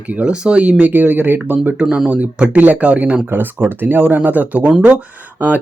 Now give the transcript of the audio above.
So ಈ ಮೇಕೆಗಳಿಗೆ rate ಬಂದುಬಿಟ್ಟು ನಾನು ಒಂದು ಪಟ್ಟಿ ಲೆಕ್ಕ ಅವರಿಗೆ ನಾನು ಕಳಿಸ್ಕೊಡ್ತೀನಿ. ಅವ್ರು ನನ್ನ ಹತ್ರ ತೊಗೊಂಡು.